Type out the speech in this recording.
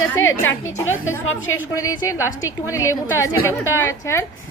আছে, চাটনি ছিল তো সব শেষ করে দিয়েছে। লাস্টে একটুখানি লেবুটা আছে, লেবুটা আছে। আর।